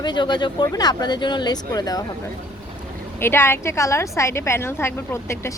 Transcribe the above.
যোগাযোগ করবেন, আপনাদের জন্য লেস করে দেওয়া হবে। এটা আরেকটা কালার, সাইডে প্যানেল থাকবে প্রত্যেকটা।